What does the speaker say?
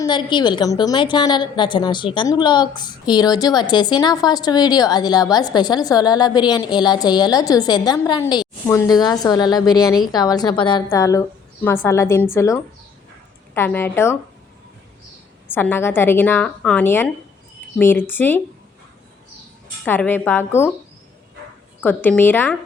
అందరికీ welcome to my channel Rachana Srikanth blogs. ఈరోజు వచ్చేసి నా first video Adilabad special సోలాల biryani ఎలా చేయాలో చూసేద్దాం రండి. ముందుగా సోలాల బిర్యానీకి కావాల్సిన పదార్థాలు: మసాలా దినుసులు, టమాటో, సన్నగా తరిగిన ఆనియన్, మిర్చి, కరివేపాకు, కొత్తిమీర.